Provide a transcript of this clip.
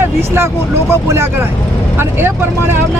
20 લાખ લોકો બોલ્યા ગણાય અને એ પ્રમાણે આવનાર.